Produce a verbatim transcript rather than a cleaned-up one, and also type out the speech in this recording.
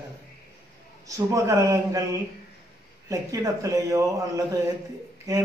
சுபகிரகங்கள் லக்கினத்திலேயோ அல்லது.